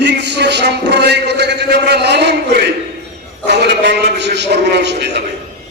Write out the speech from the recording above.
হিংস্র সাম্প্রদায়িকতাকে যদি আমরা লালন করি, তাহলে বাংলাদেশের সর্বনাশ হয়ে যাবে।